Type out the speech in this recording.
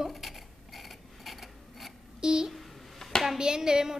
Y también debemos